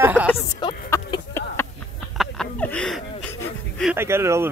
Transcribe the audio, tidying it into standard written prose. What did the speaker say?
So funny. I got it all.